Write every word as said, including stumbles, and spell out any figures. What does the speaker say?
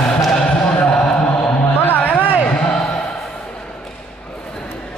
Con làm em ơi.